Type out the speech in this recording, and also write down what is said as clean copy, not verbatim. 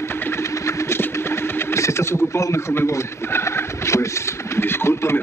Si estás ocupado, mejor me voy. Pues, discúlpame.